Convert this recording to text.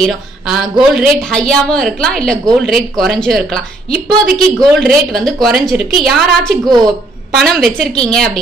ஏறும். Gold rate ஹையாவும் இருக்கலாம், இல்லை கோல்டு ரேட் குறைஞ்சும் இருக்கலாம். இப்போதைக்கு கோல்டு ரேட் வந்து குறைஞ்சிருக்கு. யாராச்சும் பணம் வச்சிருக்கீங்க.